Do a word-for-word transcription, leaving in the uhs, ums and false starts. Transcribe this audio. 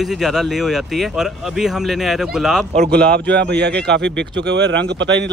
सी ज्यादा ले हो जाती है। और अभी हम लेने आए थे गुलाब, और गुलाब जो है भैया के काफी बिक चुके हुए, रंग पता ही नहीं।